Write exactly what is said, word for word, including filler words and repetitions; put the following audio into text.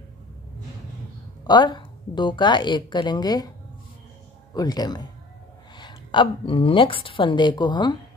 और दो का एक करेंगे उल्टे में। अब नेक्स्ट फंदे को हम।